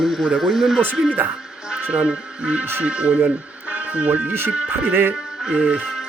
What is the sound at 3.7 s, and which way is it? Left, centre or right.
Music, right.